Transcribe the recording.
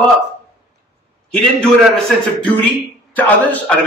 Love. He didn't do it out of a sense of duty to others, out of